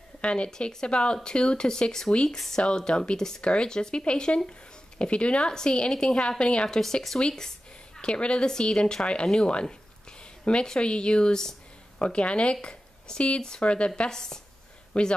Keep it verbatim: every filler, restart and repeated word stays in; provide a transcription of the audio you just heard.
And it takes about two to six weeks, so don't be discouraged, just be patient. If you do not see anything happening after six weeks, get rid of the seed and try a new one. Make sure you use organic seeds for the best results.